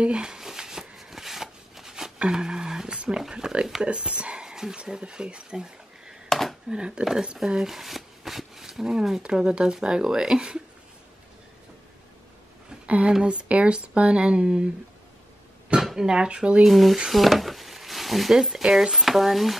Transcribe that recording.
I don't know, I just might put it like this inside the face thing. I have the dust bag. I think I might throw the dust bag away. And this Airspun and Naturally Neutral. And this Airspun